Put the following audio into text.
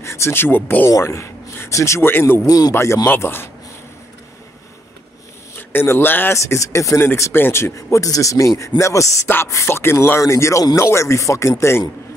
Since you were born. Since you were in the womb by your mother. And the last is infinite expansion. What does this mean? Never stop fucking learning. You don't know every fucking thing.